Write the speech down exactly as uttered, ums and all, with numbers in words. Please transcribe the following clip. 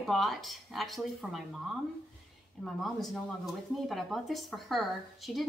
Bought actually for my mom, and my mom is no longer with me, but I bought this for her. She didn't.